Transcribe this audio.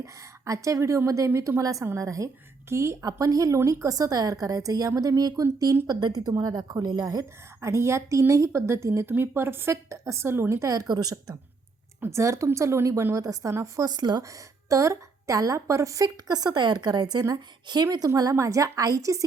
आजच्या व्हिडिओमध्ये मी तुम्हाला सांगणार आहे की आपण हे लोणी कसं तयार करायचं. यामध्ये मी एकूण 3 पद्धती तुम्हाला दाखवलेल्या आहेत आणि या तीनही पद्धतीने तुम्ही परफेक्ट असं लोणी तयार करू शकता. जर तुमचं लोणी बनवत असताना फसलं तर त्याला परफेक्ट कसं तयार करायचं आहे ना, हे मी तुम्हाला माझ्या आईची.